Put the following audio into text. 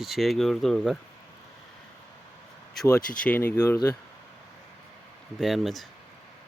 Çiçeği gördü orada. Çuha çiçeğini gördü. Beğenmedi.